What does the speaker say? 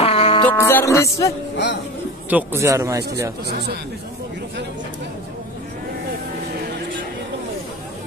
9,5 deysizmi? Ha. 9,5 aytilyapti.